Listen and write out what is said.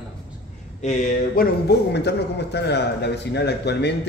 Bueno, un poco comentarnos cómo está la vecinal actualmente.